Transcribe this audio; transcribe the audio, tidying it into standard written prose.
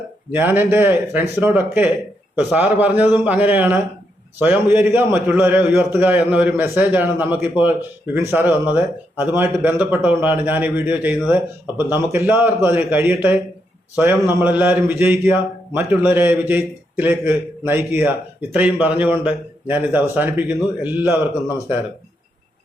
ഞാൻ എന്റെ ഫ്രണ്ട്സിനോടൊക്കെ ഇപ്പോൾ സാറ് പറഞ്ഞതും അങ്ങനെയാണ്, സ്വയം ഉയരുക, മറ്റുള്ളവരെ ഉയർത്തുക എന്നൊരു മെസ്സേജാണ് നമുക്കിപ്പോൾ വിപിൻ സാറ് തന്നത്. അതുമായിട്ട് ബന്ധപ്പെട്ടുകൊണ്ടാണ് ഞാൻ ഈ വീഡിയോ ചെയ്യുന്നത്. അപ്പം നമുക്കെല്ലാവർക്കും അതിന് കഴിയട്ടെ. സ്വയം നമ്മളെല്ലാവരും വിജയിക്കുക, മറ്റുള്ളവരെ വിജയത്തിലേക്ക് നയിക്കുക. ഇത്രയും പറഞ്ഞുകൊണ്ട് ഞാനിത് അവസാനിപ്പിക്കുന്നു. എല്ലാവർക്കും നമസ്കാരം.